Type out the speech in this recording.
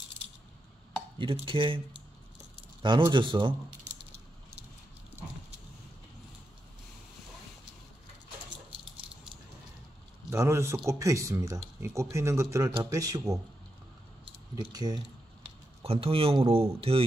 이렇게 나눠져서 꼽혀 있습니다. 이 꼽혀 있는 것들을 다 빼시고 이렇게 관통형으로 되어